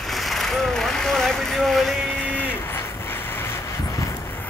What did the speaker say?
One more happy Deepavali.